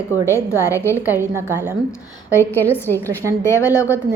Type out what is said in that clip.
കൂടെ ദ്വാരകയിൽ കഴിയുന്ന കാലം. ഒരിക്കൽ ശ്രീകൃഷ്ണൻ ദേവലോകത്ത്.